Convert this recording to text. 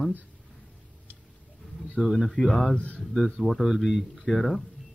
So in a few hours this water will be clearer.